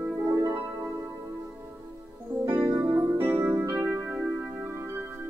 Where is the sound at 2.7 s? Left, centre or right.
Right.